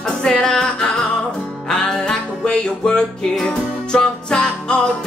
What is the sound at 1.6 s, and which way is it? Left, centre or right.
Music, centre.